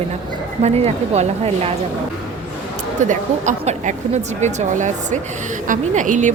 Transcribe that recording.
না, মানে যাকে বলা হয় লাজবাব। তো দেখো আমার এখনও জিভে জল আসছে। আমি না এই লেবু।